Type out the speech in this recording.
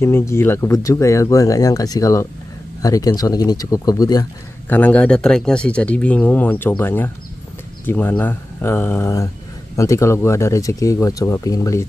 Ini gila kebut juga ya, gue nggak nyangka sih kalau Hurricane Sonic ini cukup kebut ya. Karena nggak ada tracknya sih, jadi bingung mau cobanya gimana. Nanti kalau gue ada rezeki, gue coba pingin beli.